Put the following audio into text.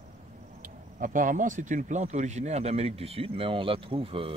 Apparemment, c'est une plante originaire d'Amérique du Sud, mais on la trouve